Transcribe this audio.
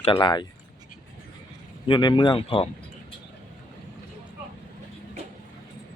ก็หลาย อยู่ในเมืองพร้อม